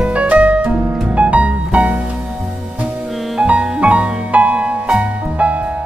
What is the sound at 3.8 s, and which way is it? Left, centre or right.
Music, right.